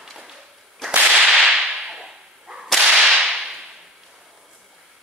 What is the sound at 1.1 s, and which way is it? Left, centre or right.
Whip, centre.